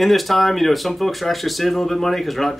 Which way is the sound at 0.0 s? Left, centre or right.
Centre.